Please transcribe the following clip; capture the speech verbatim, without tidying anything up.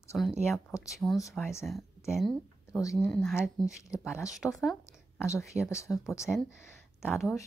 Sondern eher portionsweise, denn Rosinen enthalten viele Ballaststoffe, also vier bis fünf Prozent. Dadurch